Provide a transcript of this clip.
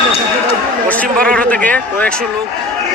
পশ্চিম বারোয়ারা থেকে কয়েকশো লোক।